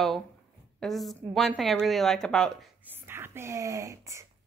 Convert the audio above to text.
This is one thing I really like about, stop it.